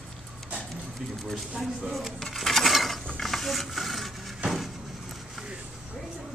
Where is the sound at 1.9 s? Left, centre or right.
Centre.